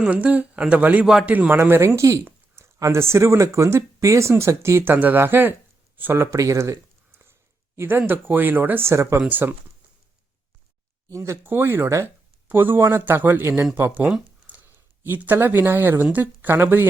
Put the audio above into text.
வந்து அந்த வழிபாட்டில் மனமிறங்கி அந்த சிறுவனுக்கு வந்து பேசும் சக்தியை தந்ததாக சொல்லப்படுகிறது. இதுதான் இந்த கோயிலோட சிறப்பம்சம். இந்த கோயிலோட பொதுவான தகவல் என்னன்னு பார்ப்போம். இத்தல விநாயகர் வந்து கணபதி.